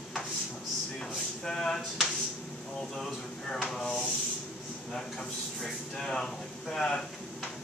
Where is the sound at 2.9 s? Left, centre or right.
Centre.